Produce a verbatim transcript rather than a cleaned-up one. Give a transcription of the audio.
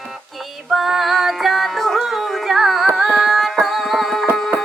কি বা জাদু জানো।